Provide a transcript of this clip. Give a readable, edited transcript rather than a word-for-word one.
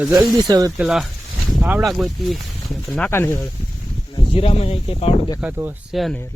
જલ્દી છે હવે પેલા પાવડા ગોતી, નાકા નહીં વળે. અને જીરામાં એ કંઈ પાવડો દેખાતો છે નહીં.